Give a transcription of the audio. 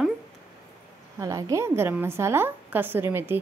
అలాగే గరం మసాలా, కస్తూరి మెతి.